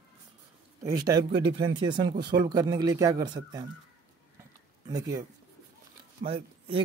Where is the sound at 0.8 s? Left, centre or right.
Centre.